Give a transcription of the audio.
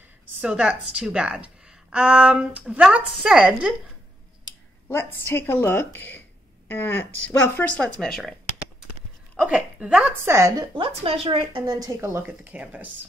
So that's too bad. That said, let's take a look at, well, first let's measure it. Okay, that said, let's measure it and then take a look at the canvas.